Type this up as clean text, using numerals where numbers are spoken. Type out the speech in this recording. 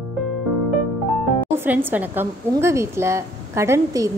Friends வணக்கம். உங்கள் வீட்டில் கடன் தீர்ந்து.